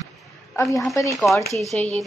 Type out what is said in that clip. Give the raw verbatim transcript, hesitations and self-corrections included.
अब यहाँ पर एक और चीज़ है, ये।